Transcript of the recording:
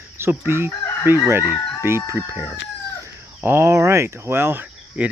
So be ready, be prepared. All right, well, it